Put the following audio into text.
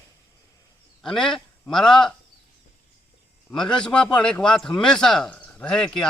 અને મારા મગજમાં પણ એક વાત હંમેશા રહે કે.